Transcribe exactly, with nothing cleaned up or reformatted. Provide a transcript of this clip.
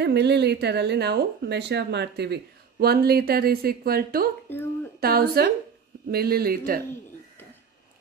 Milli ಲೀಟರಲ್ಲಿ ನಾವು measure ಮಾಡ್ತೀವಿ. One litre is equal to thousand millilitre.